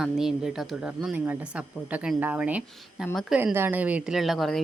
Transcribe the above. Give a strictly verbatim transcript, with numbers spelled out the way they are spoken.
നന്ദിയുണ്ട് കേട്ടോ. തുടർന്നും നിങ്ങളുടെ സപ്പോർട്ടൊക്കെ ഉണ്ടാവണേ. നമുക്ക് എന്താണ് വീട്ടിലുള്ള കുറേ.